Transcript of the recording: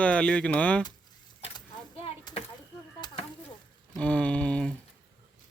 அள்ளி வைக்கணும். அப்படியே அடிக்கி அடிக்கி விட்டுட்டா காஞ்சிரும். ம்.